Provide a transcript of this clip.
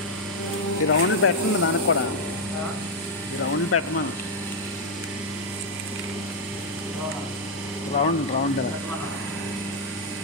ఈ రౌండ్లు పెట్టండి దానికి కూడా. ఈ రౌండ్లు పెట్టమను. Round round.